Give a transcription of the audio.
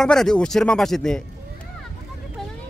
Pada diusir Mama Sidney.